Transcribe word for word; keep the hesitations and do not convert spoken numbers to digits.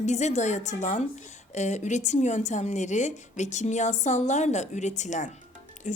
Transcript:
Bize dayatılan e, üretim yöntemleri ve kimyasallarla üretilen.